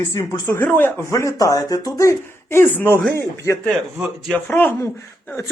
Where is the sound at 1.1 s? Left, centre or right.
Left.